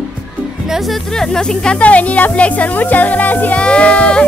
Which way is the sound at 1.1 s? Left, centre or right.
Centre.